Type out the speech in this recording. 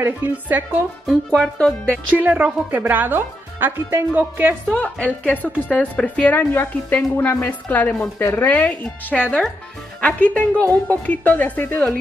Perejil seco, un cuarto de chile rojo quebrado. Aquí tengo queso, el queso que ustedes prefieran. Yo aquí tengo una mezcla de Monterrey y cheddar. Aquí tengo un poquito de aceite de oliva.